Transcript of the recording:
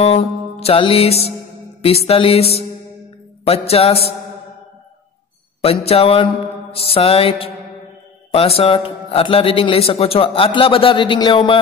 40, 45, 50, 55, 60, 65 આટલા રીડિંગ લઈ શકો છો. આટલા બધા રીડિંગ લેવામાં.